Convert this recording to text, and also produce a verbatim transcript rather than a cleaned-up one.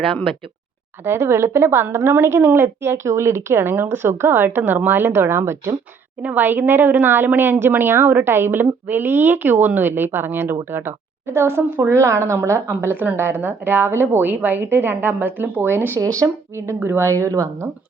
പറ്റും. അതായത് വെളുപ്പിന് പന്ത്രണ്ട് മണിക്ക് നിങ്ങൾ എത്തി ആ ക്യൂവിലിരിക്കുകയാണെങ്കിൽ നിങ്ങൾക്ക് സുഖമായിട്ട് നിർമ്മാല്യം തൊഴാൻ പറ്റും. പിന്നെ വൈകുന്നേരം ഒരു നാല് മണി അഞ്ച് മണി ആ ഒരു ടൈമിലും വലിയ ക്യൂ ഒന്നുമില്ല ഈ പറഞ്ഞതിന്റെ കൂട്ട് കേട്ടോ. ഒരു ദിവസം ഫുള്ളാണ് നമ്മൾ അമ്പലത്തിലുണ്ടായിരുന്നത്. രാവിലെ പോയി വൈകിട്ട് രണ്ട് അമ്പലത്തിലും പോയതിന് ശേഷം വീണ്ടും ഗുരുവായൂരിൽ വന്നു.